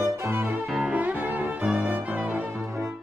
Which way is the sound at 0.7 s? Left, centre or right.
Centre.